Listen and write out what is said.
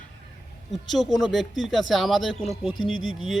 উচ্চ কোনো ব্যক্তির কাছে আমাদের কোনো প্রতিনিধি গিয়ে।